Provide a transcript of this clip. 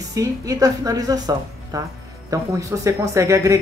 Si e da finalização, tá? Então com isso você consegue agregar.